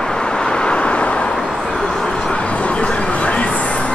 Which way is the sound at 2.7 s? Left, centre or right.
Left.